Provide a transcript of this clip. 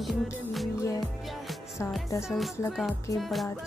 की हुई है, साथ टसल्स लगा के बड़ा।